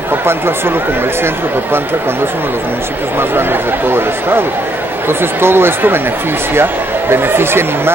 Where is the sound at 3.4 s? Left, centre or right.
Right.